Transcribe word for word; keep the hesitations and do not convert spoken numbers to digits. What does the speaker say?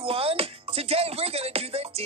Today we're gonna do the